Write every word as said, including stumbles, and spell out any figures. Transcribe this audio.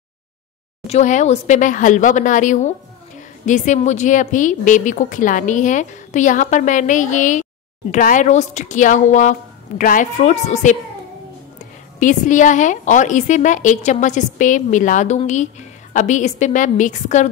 जो है उस पर मैं हलवा बना रही हूँ, जिसे मुझे अभी बेबी को खिलानी है। तो यहाँ पर मैंने ये ड्राई रोस्ट किया हुआ ड्राई फ्रूट्स उसे पीस लिया है और इसे मैं एक चम्मच इस पे मिला दूंगी। अभी इस पे मैं मिक्स कर।